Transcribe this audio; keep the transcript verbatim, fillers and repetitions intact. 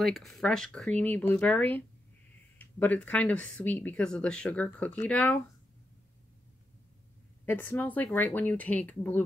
Like fresh, creamy blueberry, but it's kind of sweet because of the sugar cookie dough. It smells like right when you take blue.